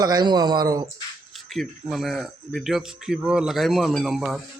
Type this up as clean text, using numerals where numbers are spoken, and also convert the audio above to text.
লাগাইমু আমারও স্কিপ, মানে ভিডিও স্কিপও লাগাইমু আমি নম্বর।